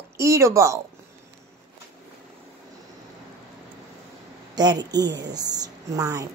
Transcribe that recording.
Eatable. That is my